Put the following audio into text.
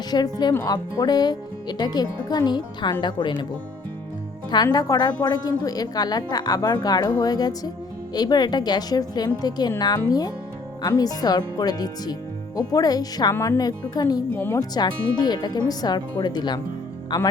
গ্যাসের flame of করে এটাকে একটুখানি ঠান্ডা করে নেব। ঠান্ডা করার পরে কিন্তু এর কালারটা আবার গাঢ় হয়ে গেছে। এইবার এটা গ্যাসের ফ্লেম থেকে নামিয়ে আমি সার্ভ করে দিচ্ছি। ওপরে সামান্য একটুখানি মোমোর চাটনি দিয়ে এটাকে আমি সার্ভ করে দিলাম। আমার।